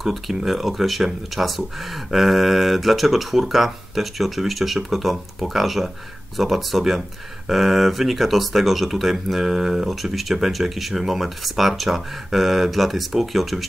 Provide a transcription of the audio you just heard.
Krótkim okresie czasu. Dlaczego czwórka? Też Ci oczywiście szybko to pokażę. Zobacz sobie. Wynika to z tego, że tutaj oczywiście będzie jakiś moment wsparcia dla tej spółki. Oczywiście.